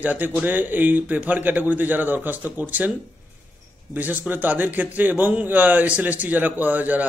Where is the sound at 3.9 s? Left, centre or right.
Right.